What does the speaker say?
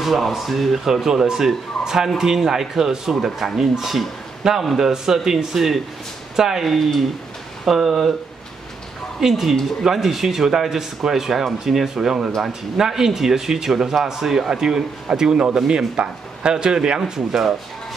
老师合作的是餐厅来客数的感应器。那我们的设定是在硬体、软体需求大概就 Scratch，还有我们今天所用的软体。那硬体的需求的话是有 Arduino 的面板，还有就是两组的。